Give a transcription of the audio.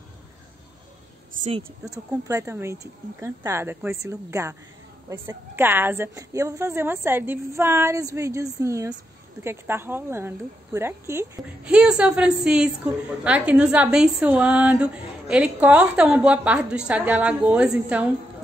Gente, eu tô completamente encantada com esse lugar, com essa casa. E eu vou fazer uma série de vários videozinhos do que é que tá rolando por aqui. Rio São Francisco, aqui nos abençoando. Ele corta uma boa parte do estado de Alagoas, então.